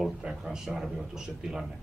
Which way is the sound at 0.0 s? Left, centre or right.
Centre.